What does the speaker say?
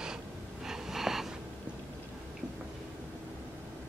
(no speech)